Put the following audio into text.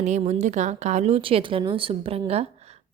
ముందుగా కాళ్ళు చేతులను శుభ్రంగా.